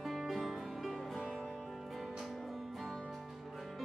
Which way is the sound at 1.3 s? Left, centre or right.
Centre.